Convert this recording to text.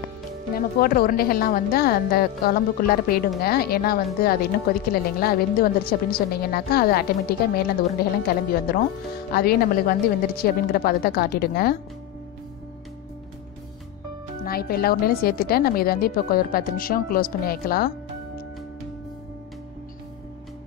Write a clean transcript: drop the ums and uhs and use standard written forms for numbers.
நம்ம போடுற உருண்டைகள்லாம் வந்து அந்த குழம்புக்குள்ளார போயிடுங்க. ஏன்னா வந்து அது இன்னும் கொதிக்கலை இல்லைங்களா. வெந்து வந்துருச்சு அப்படின்னு சொன்னீங்கன்னாக்கா அது ஆட்டோமேட்டிக்காக மேலே அந்த உருண்டைகள்லாம் கிளம்பி வந்துடும். அதுவே நம்மளுக்கு வந்து வெந்துருச்சு அப்படிங்கிற பதத்தை காட்டிடுங்க. நான் இப்போ எல்லா உருண்டையிலும் சேர்த்துட்டேன். நம்ம இதை வந்து இப்போ ஒரு 10 நிமிஷம் க்ளோஸ் பண்ணி வைக்கலாம்.